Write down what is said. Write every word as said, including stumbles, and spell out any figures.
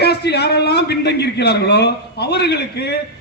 Castle யாரெல்லாம் பின்தங்கி இருக்கிறார்களோ அவர்களுக்கு.